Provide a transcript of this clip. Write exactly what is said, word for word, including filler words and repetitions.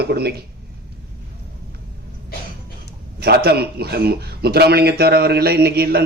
கொடுமைக்கு. தாத்தா முத்துராமலிங்கத்தேவர் அவர்களை இன்னைக்கு எல்லாம்.